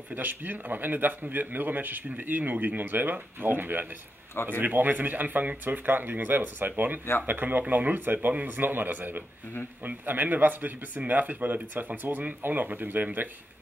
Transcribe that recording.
Ob wir das spielen, aber am Ende dachten wir, Mirror Matches spielen wir eh nur gegen uns selber, brauchen wir halt nicht. Also wir brauchen jetzt nicht anfangen, 12 Karten gegen uns selber zu sideboarden. Da können wir auch genau 0 sideboarden, das ist noch immer dasselbe. Und am Ende war es natürlich ein bisschen nervig, weil da die zwei Franzosen auch noch mit demselben Deck